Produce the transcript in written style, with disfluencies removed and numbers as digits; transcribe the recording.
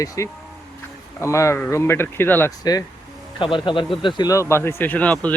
আমার রুমমেটের খিদা লাগছে, খাবার খাবার করতেছিল বাস স্টেশনের অপোজিট।